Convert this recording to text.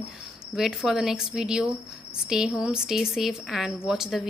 Wait for the next video. Stay home, stay safe and watch the video.